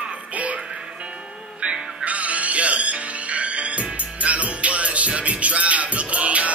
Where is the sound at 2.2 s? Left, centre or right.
Right.